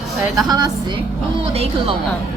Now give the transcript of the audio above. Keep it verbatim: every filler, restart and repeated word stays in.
자, 일단 하나씩. 오, 네잎클로버.